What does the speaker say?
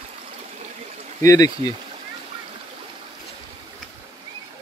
ये देखिए।